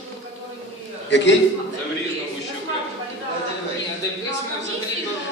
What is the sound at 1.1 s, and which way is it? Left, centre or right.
Speech, left.